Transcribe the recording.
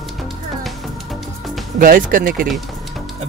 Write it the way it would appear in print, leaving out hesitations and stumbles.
हाँ। गाइस करने के लिए।